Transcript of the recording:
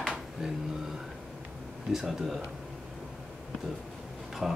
And these are the part.